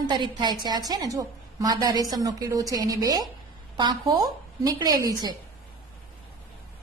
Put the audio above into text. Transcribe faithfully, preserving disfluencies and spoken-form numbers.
રૂપાંતરિત થાય છે. આ છે ને, જો માદા રેશમનો કીડો છે, એની બે પાંખો નીકળેલી છે.